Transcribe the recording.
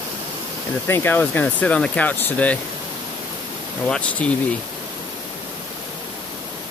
And to think I was going to sit on the couch today and watch TV.